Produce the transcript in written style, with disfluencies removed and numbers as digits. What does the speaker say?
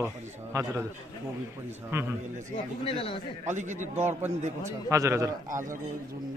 हजुर हजुर। कोभिड पनि छ, यसले चाहिँ अलिकति डर पनि दिएको छ। हजुर हजुर। आजको जुन।